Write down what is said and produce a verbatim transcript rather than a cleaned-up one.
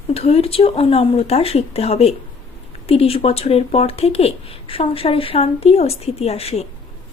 ধৈর্য ও নম্রতা শিখতে হবে। তিরিশ বছরের পর থেকে সংসারে শান্তি ও স্থিতি আসে।